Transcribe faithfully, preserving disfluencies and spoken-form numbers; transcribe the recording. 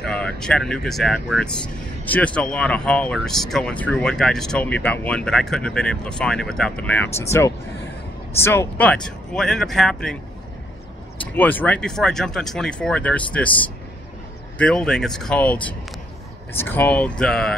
Uh, Chattanooga's at, where it's just a lot of haulers going through. One guy just told me about one, but I couldn't have been able to find it without the maps. And so, so, but what ended up happening was right before I jumped on twenty-four, there's this building. It's called, it's called, uh,